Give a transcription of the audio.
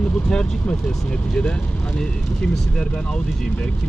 Bu tercih meselesi neticede. Hani kimisi der ben Audi'ciyim der.